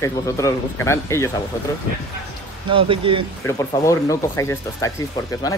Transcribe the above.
Vosotros, buscarán ellos a vosotros. No, thank you. Pero por favor no cojáis estos taxis porque os van a